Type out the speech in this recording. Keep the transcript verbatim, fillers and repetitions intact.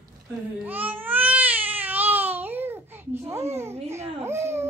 جونو میلا.